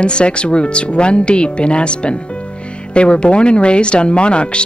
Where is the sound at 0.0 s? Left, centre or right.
Left.